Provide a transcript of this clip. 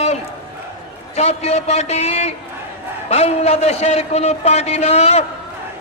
জাতীয় পার্টি বাংলাদেশের কোন পার্টি না।